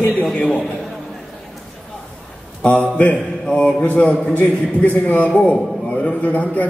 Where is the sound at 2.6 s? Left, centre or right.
Left.